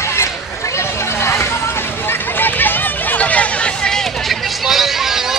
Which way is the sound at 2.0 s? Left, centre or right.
Left.